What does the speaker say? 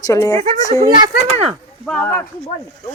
চলে যাচ্ছে। বাবা কি বল।